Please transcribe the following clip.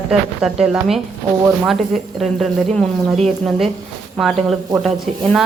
தட்டு எல்லாமே ஒவ்வொரு மாட்டுக்கு 2 2 அரி 3 3 அரி எடுத்துன்னு வந்து மாட்டுங்களுக்கு போட்டாச்சு. ஏன்னா.